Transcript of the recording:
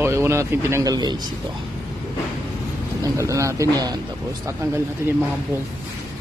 So, una natin tinanggal guys ito. Tinanggal na natin yan. Tapos tatanggal natin yung mga bolt.